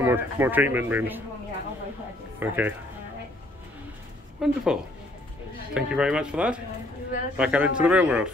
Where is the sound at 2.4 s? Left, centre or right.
Centre.